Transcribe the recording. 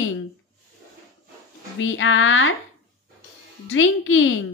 We are drinking.